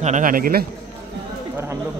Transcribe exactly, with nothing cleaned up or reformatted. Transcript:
खाना खाने के लिए और हम लोग।